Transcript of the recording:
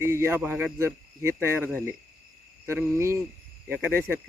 या भागात जर हे तयार झाले तर मी एखाद्या शेतकऱ्याला.